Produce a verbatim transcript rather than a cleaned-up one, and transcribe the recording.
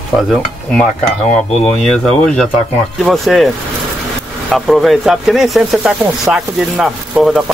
Fazer um macarrão à bolonhesa hoje, já tá com a... De você aproveitar, porque nem sempre você tá com um saco de ir na porra da